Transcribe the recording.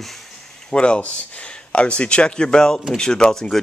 What else? Obviously, check your belt, make sure the belt's in good